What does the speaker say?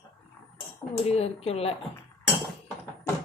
മോര് കറിക്കുള്ള.